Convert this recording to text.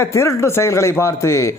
திருட்டு செயல்களை பார்த்து.